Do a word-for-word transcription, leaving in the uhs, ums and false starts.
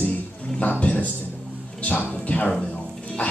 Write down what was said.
Not Peniston, chocolate caramel. I